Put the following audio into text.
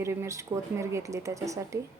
हिरवी मिरची, कोथमीर घेतली त्याच्यासाठी.